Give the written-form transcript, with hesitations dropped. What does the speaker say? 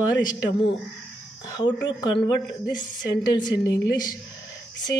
వారు ఇష్టము. How to convert this sentence in English? See.